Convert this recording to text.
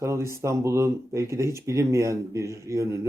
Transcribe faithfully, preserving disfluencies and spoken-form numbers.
Kanal İstanbul'un belki de hiç bilinmeyen bir yönünü.